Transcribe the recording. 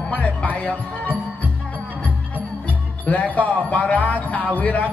ไม่ได้ไปครับ และก็ปาราชาวิรัต